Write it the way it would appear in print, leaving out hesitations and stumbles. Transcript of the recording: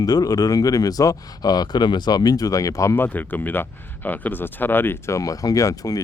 늘 으르렁거리면서 그러면서 민주당이 반마 될 겁니다. 그래서 차라리 저 뭐 황교안 총리.